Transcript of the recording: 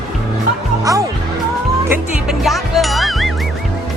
เอ้า เคนจิเป็นยักษ์เลยเหรอ?